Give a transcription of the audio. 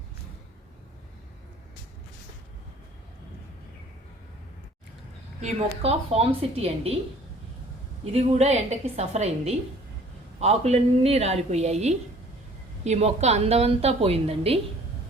ఈ మొక్క form city అండి. ఇది కూడా ఎండకి సఫర్ అయింది. ఆకులన్నీ రాలిపోయాయి. ఈ మొక్క అందమంతా పోయిందండి.